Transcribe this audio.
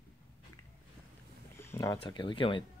No, it's okay. We can wait.